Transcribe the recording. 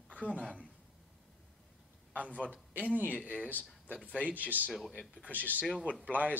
Kunnen. En wat in je is, dat weet je zelf, because je zelf wordt blij.